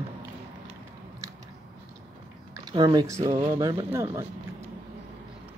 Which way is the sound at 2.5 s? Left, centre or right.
Centre.